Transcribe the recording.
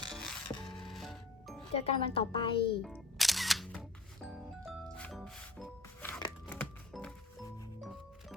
เจอกันวันต่อไป